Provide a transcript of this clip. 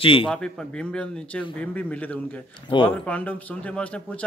तो वहाँ पे भीम भी नीचे भीम भी मिले थे उनके। तो वहाँ पर पांडव सुमति महर्षि ने पूछा।